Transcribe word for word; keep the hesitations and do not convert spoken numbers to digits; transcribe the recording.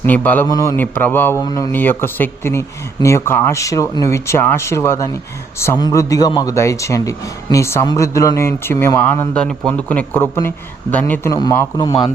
నీ బలమును, నీ ప్రభావమును, నీ యొక్క శక్తిని, నీ యొక్క ఆశీర్వ నువ్వు ఇచ్చే ఆశీర్వాదాన్ని సమృద్ధిగా మాకు దయచేయండి. నీ సమృద్ధిలో నుంచి మేము ఆనందాన్ని పొందుకునే కృపని, ధన్యతను మాకును మా.